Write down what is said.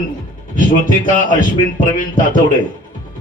Shrutika Ashwin Pravin Tatwade.